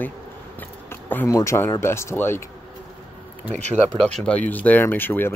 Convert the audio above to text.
And we're trying our best to like make sure that production value is there, make sure we have